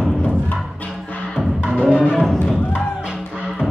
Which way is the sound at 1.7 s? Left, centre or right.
Right.